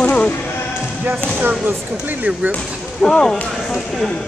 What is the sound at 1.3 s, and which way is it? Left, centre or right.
Basketball bounce, right.